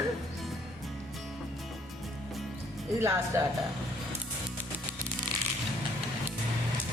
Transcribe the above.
ఇది లాస్ట్ ఆట.